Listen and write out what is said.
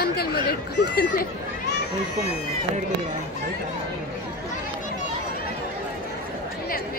Uncle ಮತ್ತೆ ಇಟ್ಕೊಂತಾನೆ. ಇಟ್ಕೊಂಡು ಚೆನ್ನಾಗಿ ಇಟ್ಕೊಂಡಿರಾ? ಇಲ್ಲ.